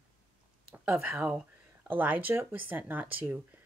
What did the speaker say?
of how Elijah was sent not to